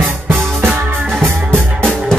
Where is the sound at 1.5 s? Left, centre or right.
Centre.